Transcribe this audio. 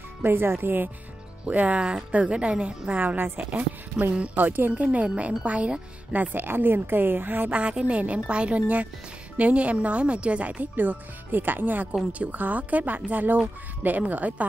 Bây giờ thì từ cái đây này vào là sẽ mình ở trên cái nền mà em quay đó là sẽ liền kề 2-3 cái nền em quay luôn nha. Nếu như em nói mà chưa giải thích được thì cả nhà cùng chịu khó kết bạn Zalo để em gửi toàn.